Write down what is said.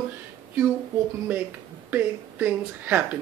You will make big things happen.